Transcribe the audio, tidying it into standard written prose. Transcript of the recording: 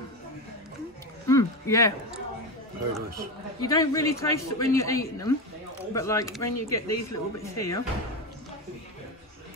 Yeah. Very nice. You don't really taste it when you're eating them, but like when you get these little bits here.